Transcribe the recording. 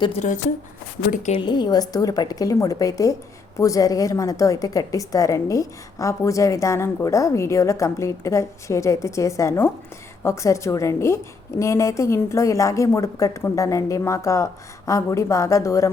చతుర్థి రోజు గుడికి వెళ్ళి ఈ వస్తువులు పట్టుకెళ్ళి ముడిపైతే పూజారి గారు మనతో అయితే కట్టిస్తారండి. ఆ పూజా విధానం కూడా వీడియోలో కంప్లీట్గా షేర్ అయితే చేశాను, ఒకసారి చూడండి. నేనైతే ఇంట్లో ఇలాగే ముడుపు కట్టుకుంటానండి. మాకు ఆ గుడి బాగా దూరం.